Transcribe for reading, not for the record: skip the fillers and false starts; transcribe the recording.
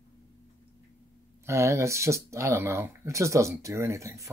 All right, that's just, I don't know. It just doesn't do anything for